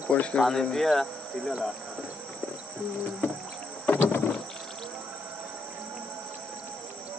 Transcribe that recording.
পরিষ্কার। পানি দিয়ে।